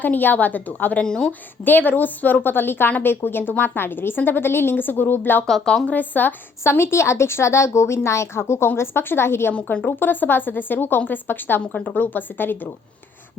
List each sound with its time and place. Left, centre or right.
0.0 s a woman's voice: left
1.0 s speech: centre
1.3 s a woman's voice: left
5.5 s speech: centre
5.9 s a woman's voice: left
6.7 s speech: left
9.5 s a woman's voice: centre